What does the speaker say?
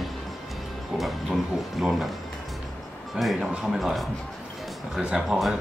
กลัวแบบโดนถูกโดนแบบ เฮ้ยทำกับข้าวไม่อร่อยหรอ เคยแซวพ่อว่า